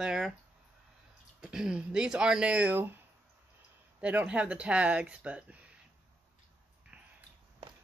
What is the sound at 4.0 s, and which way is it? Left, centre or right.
Speech, centre.